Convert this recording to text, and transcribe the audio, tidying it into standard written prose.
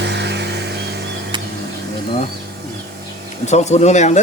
เนาะ 20 บ่แม่นเด้